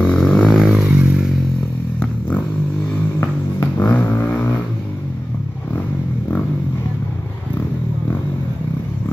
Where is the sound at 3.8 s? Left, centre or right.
Left.